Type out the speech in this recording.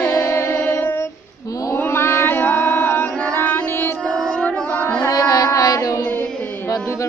Muri hai hai rong ba duibar.